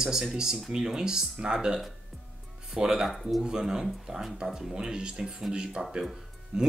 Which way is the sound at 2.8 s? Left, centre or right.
Centre.